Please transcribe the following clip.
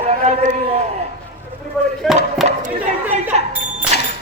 தெரியல. இல்ல, இல்ல, இல்ல.